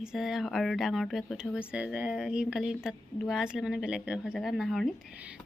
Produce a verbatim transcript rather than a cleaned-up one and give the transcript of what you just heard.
আৰু ডাঙৰটোৱে কৈ থৈ গৈছে যে সি কালি তাত দোৱা আছিলে মানে বেলেগ এডোখৰ জেগাত নাহৰণিত।